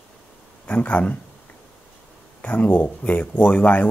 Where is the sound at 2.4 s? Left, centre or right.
Left.